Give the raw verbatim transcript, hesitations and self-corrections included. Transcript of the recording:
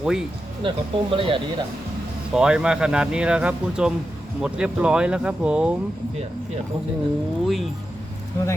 ย นั่นเขาต้มมาแล้วอย่าดีอ่ะ ซอยมาขนาดนี้แล้วครับคุณผู้ชมหมดเรียบร้อยแล้วครับผม เฟี้ยเฟี้ย โอ้โห